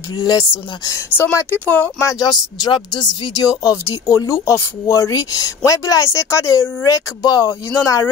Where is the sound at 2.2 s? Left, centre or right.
Left.